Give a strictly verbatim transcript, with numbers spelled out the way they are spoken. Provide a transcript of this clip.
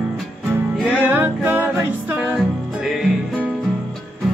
Y a cada instante.